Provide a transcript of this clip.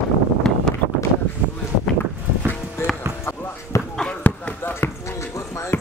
Damn, I blocked with one verse, not dot between. Plus my